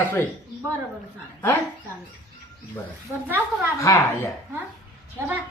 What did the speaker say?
होईल. बरं बरं, चालेल. हा. चालेल. बरं. बरं, जाऊ का बाबा? हा, या. हा? या बा.